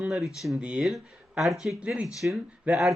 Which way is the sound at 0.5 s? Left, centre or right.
Centre.